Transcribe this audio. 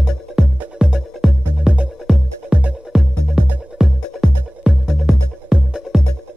(no speech)